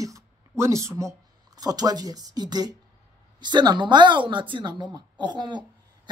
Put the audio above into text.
When e small for 12 years, e dey. He say na normal. Yeah, una thing na normal. Ohomo.